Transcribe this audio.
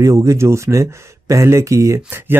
होगी जो उसने पहले की है। या।